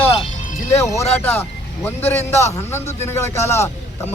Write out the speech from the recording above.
ಜಿಲ್ಲೆಯ ಹೋರಾಟ 1ರಿಂದ 11 ದಿನಗಳ ಕಾಲ ತಮ್ಮ.